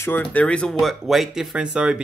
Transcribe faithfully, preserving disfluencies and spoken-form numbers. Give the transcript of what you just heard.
Sure if there is a weight difference though.